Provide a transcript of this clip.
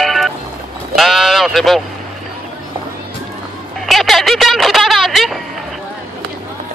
Ah non, c'est beau. Qu'est-ce que t'as dit, Tom? J'ai pas entendu.